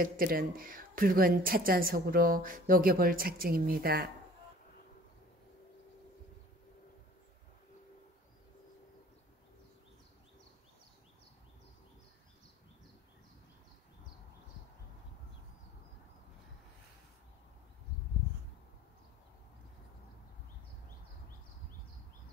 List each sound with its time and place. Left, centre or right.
0.0 s a woman's voice: right